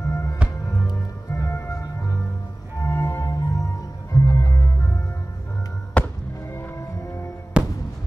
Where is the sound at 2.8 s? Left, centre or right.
Left.